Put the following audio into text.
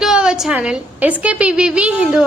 To our channel SKPVV Hindu.